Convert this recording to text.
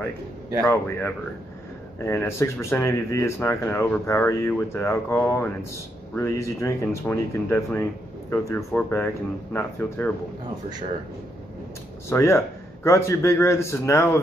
Like probably ever. And at 6% ABV, it's not going to overpower you with the alcohol, and it's really easy drinking. It's one you can definitely go through a 4-pack and not feel terrible. Oh, for sure. So yeah, go out to your Big Red. This is now